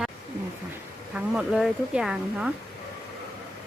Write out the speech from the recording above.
เนี่ยค่ะ พังหมดเลยทุกอย่างเนาะ